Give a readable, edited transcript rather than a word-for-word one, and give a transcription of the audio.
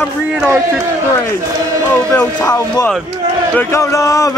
Banbury United 3, Coalville Town 1. We're going on.